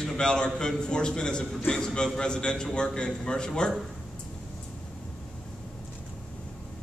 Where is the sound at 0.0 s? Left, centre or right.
Centre.